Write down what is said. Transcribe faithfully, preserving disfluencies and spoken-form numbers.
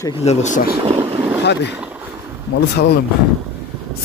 Şekilde dostlar. Hadi malı salalım.